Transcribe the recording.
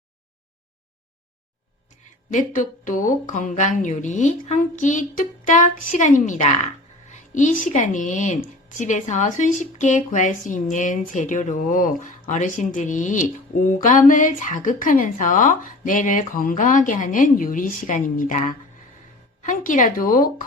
뇌똑똑 건강요리 한 끼 뚝딱 시간입니다. 이 시간은 집에서 손쉽게 구할 수 있는 재료로 어르신들이 오감을 자극하면서 뇌를 건강하게 하는 요리 시간입니다. 한 끼라도.